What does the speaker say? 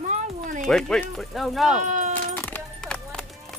Wait, wait, wait. No, no.